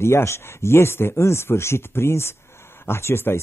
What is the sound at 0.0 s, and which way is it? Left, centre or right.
Speech, left.